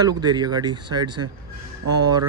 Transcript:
Look दे रही है गाड़ी साइड से। और।